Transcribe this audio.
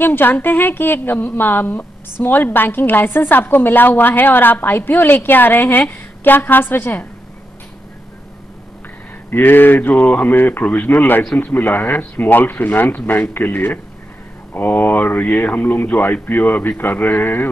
हम जानते हैं कि एक small banking licence आपको मिला हुआ है और आप आईपीओ लेके आ रहे हैं, क्या खास वजह है? ये जो हमें प्रोविजनल लाइसेंस मिला है small finance bank के लिए, और ये हम लोग जो आईपीओ अभी कर रहे हैं।